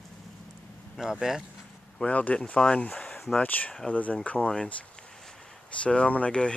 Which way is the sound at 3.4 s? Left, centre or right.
Left.